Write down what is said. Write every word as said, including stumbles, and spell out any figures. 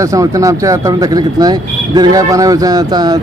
संस्थेनं आमच्या आतापर्यंत दखल घेतली नाही. दिरंगाईपणा.